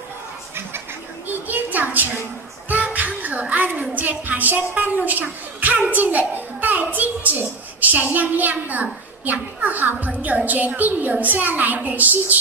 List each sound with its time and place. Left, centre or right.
0.6 s a sound: right
2.7 s music: right
3.9 s a child's voice: right